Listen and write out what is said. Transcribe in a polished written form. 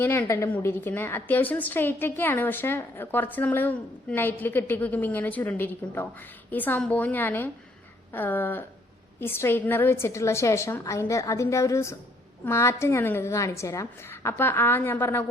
ഇങ്ങനെയാണ് എന്റെ മുടി ഇരിക്കുന്നത്. അത്യാവശ്യം സ്ട്രെയിറ്റ് ഒക്കെയാണ്, പക്ഷെ കുറച്ച് നമ്മൾ നൈറ്റിൽ കെട്ടി വയ്ക്കുമ്പോൾ ഇങ്ങനെ ചുരുണ്ടിരിക്കും കേട്ടോ. ഈ സംഭവം ഞാൻ ഈ സ്ട്രെയിറ്റ്നർ വെച്ചിട്ടുള്ള ശേഷം അതിന്റെ ആ ഒരു മാറ്റം ഞാൻ നിങ്ങൾക്ക് കാണിച്ചു തരാം. അപ്പോൾ ആ ഞാൻ പറഞ്ഞ